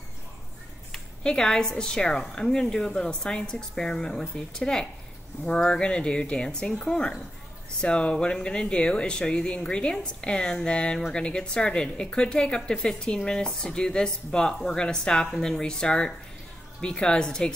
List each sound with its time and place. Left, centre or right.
0.9 s a woman's voice: centre